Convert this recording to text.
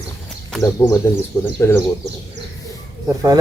డబ్బు మద్యం తీసుకోవద్దని ప్రజలు కోరుకుంటాం. సార్.